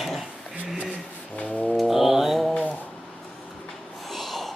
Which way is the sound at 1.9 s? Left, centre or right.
Centre.